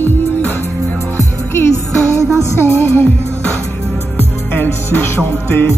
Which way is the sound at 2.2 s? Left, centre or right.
Right.